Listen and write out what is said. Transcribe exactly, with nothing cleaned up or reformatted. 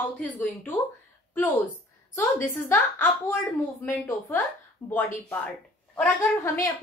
Mouth is going to close. So this is the upward movement of a body part. और अगर हमें।